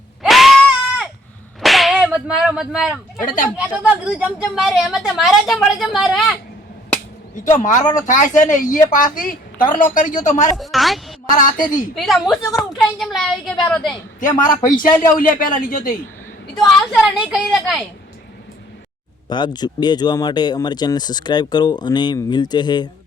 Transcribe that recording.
એ મત મારો, મત મારો. એટલે કહેતો તો કીધું ચમચમ મારે, એમાં તે મારે ચમ વળે ચમ મારે, હે? ઈ તો મારવાનો થાય છે ને, ઈએ પાછી તરલો કરી ગયો તો મારા હાથેથી. તો ઈ તો હું શું કરું, ઉઠાઈને ચમ લાવ્યો કે પેલો તે? તે મારા પૈસા લે ઉલ્યા પેલા લીજો તે. ઈ તો આવશે રે, નહીં કહી દે કાંઈ. ભાગ 2 જોવા માટે અમારી ચેનલને સબસ્ક્રાઈબ કરો અને મિલતે હે.